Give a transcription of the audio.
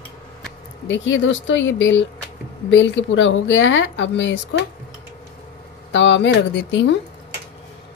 देखिए दोस्तों, ये बेल के पूरा हो गया है। अब मैं इसको तवा में रख देती हूँ।